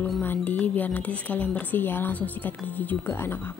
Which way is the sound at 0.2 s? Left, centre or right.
Left.